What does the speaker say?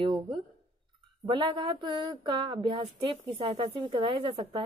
योग। बलाघात का अभ्यास टेप की सहायता से भी कराया जा सकता है।